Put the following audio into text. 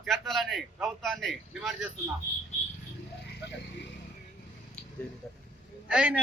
చేర్చాలని ప్రభుత్వాన్ని డిమాండ్ చేస్తున్నాం. జై.